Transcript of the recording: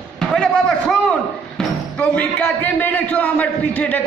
বলে বাবা শোন, তুমি কাকে মেরেছো আমার পিঠেটা?